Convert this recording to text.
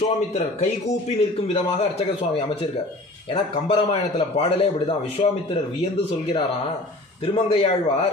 விஸ்வாமித்திரர் கைகூப்பி நிற்கும் விதமாக அர்ச்சக சுவாமி அமைச்சிருக்கார். ஏன்னா கம்பராமாயணத்துல பாடலே இப்படிதான். விஸ்வாமித்திரர் வியந்து சொல்கிறாராம், திருமங்கையாழ்வார்.